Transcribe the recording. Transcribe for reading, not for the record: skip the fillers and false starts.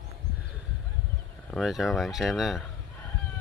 Quay cho các bạn xem nha.